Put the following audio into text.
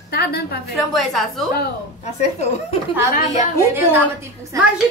Tá dando pra ver. Framboesa azul? Oh. Acertou. Sabia. Eu tava tipo... Mas de